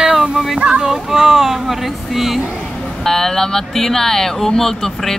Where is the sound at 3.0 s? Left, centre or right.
Centre.